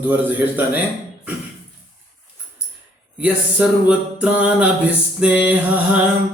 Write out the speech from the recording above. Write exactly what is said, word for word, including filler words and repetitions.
ಮುಂದುವರೆದು ಹೇಳ್ತಾನೆ, ಯಃ ಸರ್ವತ್ರಾನಭಿಸ್ನೇಹ.